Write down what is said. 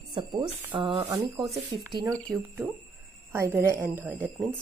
Suppose আমি কওঁ যে 15ৰ কিউবটো 5েৰে এণ্ড হয়, that means.